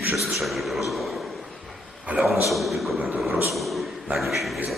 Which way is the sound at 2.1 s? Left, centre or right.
Right.